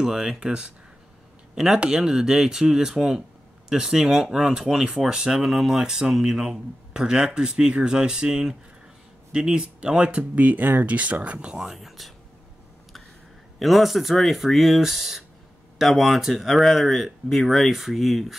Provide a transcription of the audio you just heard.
Because, and at the end of the day too, this thing won't run 24/7, unlike some, you know, projector speakers I've seen. I like to be EnergyStar compliant. Unless it's ready for use, I'd rather it be ready for use.